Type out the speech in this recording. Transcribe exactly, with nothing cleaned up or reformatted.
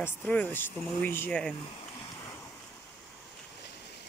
Расстроилась, что мы уезжаем.